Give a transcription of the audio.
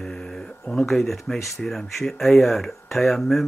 Onu qeyd etmək istəyirəm ki, əgər təyəmmüm